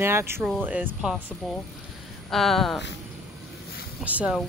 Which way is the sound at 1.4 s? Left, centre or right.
Centre.